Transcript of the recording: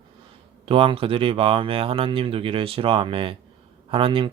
또한 그들이 마음에 하나님 두기를 싫어하매 하나님.